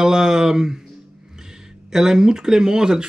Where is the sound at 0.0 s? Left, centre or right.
Centre.